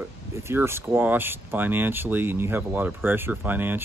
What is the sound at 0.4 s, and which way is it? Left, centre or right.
Speech, centre.